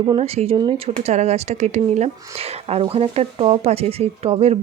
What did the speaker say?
না, সেই জন্যই ছোটো চারা গাছটা কেটে নিলাম। আর ওখানে একটা টব আছে, সেই টবের।